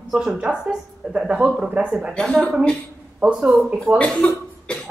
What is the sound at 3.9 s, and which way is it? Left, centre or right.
Speech, right.